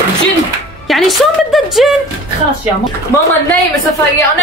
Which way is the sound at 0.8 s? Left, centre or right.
Centre.